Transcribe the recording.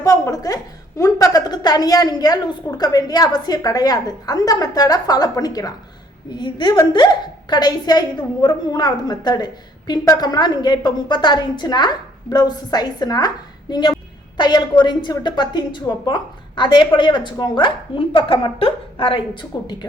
உங்களுக்கு முன் பக்கத்துக்கு தனியாக நீங்கள் லூஸ் கொடுக்க வேண்டிய அவசியம் கிடையாது. அந்த மெத்தடை ஃபாலோ பண்ணிக்கலாம். இது வந்து கடைசியாக இது ஒரு மூணாவது மெத்தடு. பின்பக்கம்லாம் நீங்கள் இப்போ 36 இன்ச்சுனா ப்ளவுஸ் சைஸ்னால் நீங்கள் தையலுக்கு 1 இன்ச்சு விட்டு 10 இன்ச்சு வைப்போம். அதே போலயே வச்சுக்கோங்க. முன்பக்கம் மட்டும் அரை இன்ச்சு கூட்டிக்கோங்க.